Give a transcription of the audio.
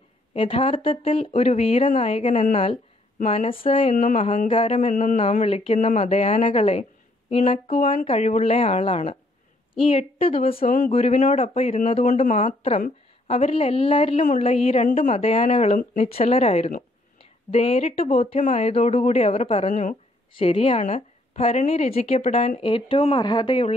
യഥാർത്ഥത്തിൽ ഒരു വീരനായകൻ എന്നാൽ മനസ്സ് എന്നും അഹങ്കാരമെന്നും നാം വിളിക്കുന്ന മതയാനകളെ ഇണക്കുവാൻ കഴിവുള്ളയാളാണ്. ഈ 8 ദിവസവും ഗുരുവിനോടൊപ്പം ഇരുന്നതുകൊണ്ട് മാത്രം അവരിലെല്ലാവരിലുമുള്ള ഈ 2 മതയാനകളും നിശ്ചലരായിരുന്നു. നേരിട്ട് ബോധ്യമായതോടുകൂടി അവർ പറഞ്ഞു, ശരിയാണ്, ഭരണി രചിക്കപ്പെടാൻ ഏറ്റവും അർഹതയുള്ള